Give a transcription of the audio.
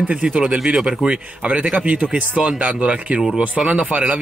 Il titolo del video, per cui avrete capito che sto andando dal chirurgo, sto andando a fare la